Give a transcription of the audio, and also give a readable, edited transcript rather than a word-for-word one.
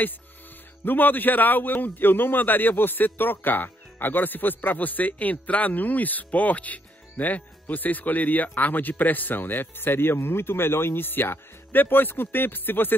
No modo geral, eu não mandaria você trocar. Agora, se fosse para você entrar num esporte, né, você escolheria arma de pressão, né? Seria muito melhor iniciar. Depois, com o tempo, se você